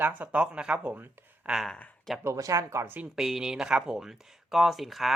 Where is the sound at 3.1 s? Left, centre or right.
Centre.